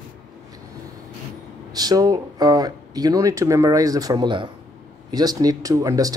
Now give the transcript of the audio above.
So you don't need to memorize the formula. You just need to understand.